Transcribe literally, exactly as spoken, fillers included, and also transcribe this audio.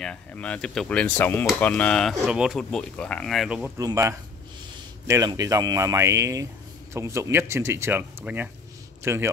Em tiếp tục lên sóng một con robot hút bụi của hãng iRobot Roomba. Đây là một cái dòng máy thông dụng nhất trên thị trường các bác nhé. Thương hiệu.